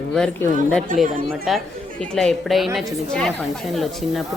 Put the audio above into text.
ఎవ్వరికి ఉండట్లేదు అనమాట. ఇట్లా ఎప్పుడైనా చిన్న చిన్న ఫంక్షన్లు వచ్చినప్పుడు.